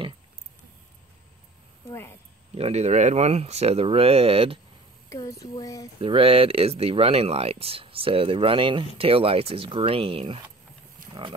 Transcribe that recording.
Red. You want to do the red one? So the red goes with... The red is the running lights. So the running tail lights is green.